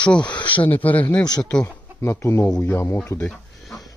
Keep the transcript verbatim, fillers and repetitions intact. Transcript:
Що ще не перегнивши, то на ту нову яму, отуди.